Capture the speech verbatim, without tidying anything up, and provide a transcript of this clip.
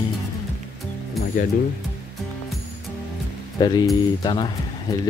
Rumah jadul dari tanah.